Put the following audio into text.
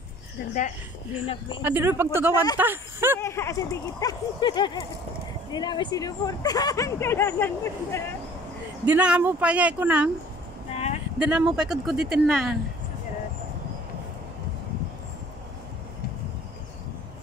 Danda, di na. Adi pagtugawan ta. Asa di kita. Di na sinuportahan. Kailangan mo na. Di na mo pa ko nang. Na? Di na mo pa ikod ko ditin na.